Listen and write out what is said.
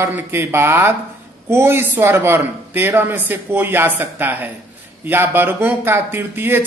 के बाद कोई स्वरवर्ण 13 में से कोई आ सकता है, या वर्गों का तृतीय